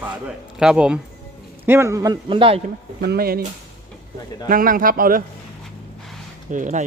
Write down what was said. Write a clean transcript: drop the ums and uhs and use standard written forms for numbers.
ฝาด้วย ครับผม นี่มันได้ใช่ไหมมันไม่ไอ้นี่ น่าจะได้ นั่งทับเอาเด้อ เออได้